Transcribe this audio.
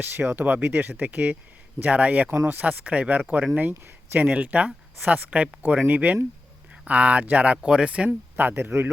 দেশে অথবা বিদেশে থেকে যারা এখনও সাবস্ক্রাইবার করেন নাই, চ্যানেলটা সাবস্ক্রাইব করে নেবেন। আর যারা করেছেন তাদের রইল।